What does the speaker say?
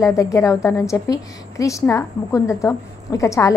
దగ్గర అవుతానని చెప్పి కృష్ణ ముకుందతో ఇక చాలా.